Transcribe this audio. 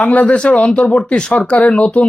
বাংলাদেশের অন্তর্বর্তী সরকারের নতুন